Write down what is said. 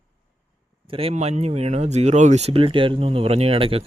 ഇത്രയും മഞ്ഞ് വീണ് സീറോ വിസിബിലിറ്റി ആയിരുന്നു എന്ന് പറഞ്ഞു ഇടയ്ക്കൊക്കെ.